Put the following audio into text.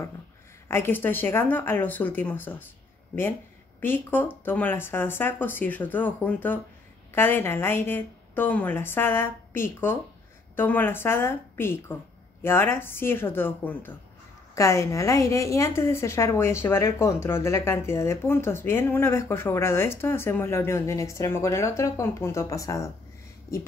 Aquí estoy llegando a los últimos dos. Bien, pico, tomo la lazada, saco, cierro todo junto, cadena al aire, tomo la lazada, pico, tomo la lazada, pico. Y ahora cierro todo junto. Cadena al aire y antes de cerrar voy a llevar el control de la cantidad de puntos. Bien, una vez corroborado esto, hacemos la unión de un extremo con el otro con punto pasado. Y